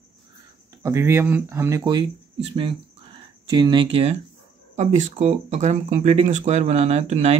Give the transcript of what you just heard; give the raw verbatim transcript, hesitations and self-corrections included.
अभी भी हम हमने कोई इसमें चेंज नहीं किया है। अब इसको अगर हम कंप्लीटिंग स्क्वायर बनाना है तो नाइन।